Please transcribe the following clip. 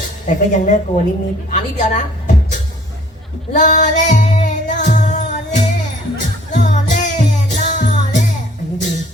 แต่ก็ยังน่ากลัวนิด อันนี้เดียวนะ ลอเล่ลอเล่ ลอเล่ลอเล่ ๆอันนี้ดี